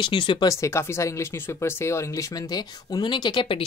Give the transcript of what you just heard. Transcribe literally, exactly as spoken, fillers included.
Newspapers थे, काफ़ी सारे इंग्लिश न्यूज़पेपर्स थे और इंग्लिशमैन थे, उन्होंने क्या क्या।